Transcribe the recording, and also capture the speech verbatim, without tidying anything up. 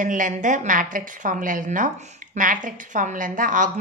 லேருந்து matrix ஃபார்மில் எழுதணும். Matrix ஃபார்ம்லேருந்து.